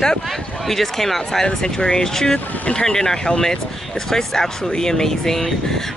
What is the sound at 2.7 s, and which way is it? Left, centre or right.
Speech, left.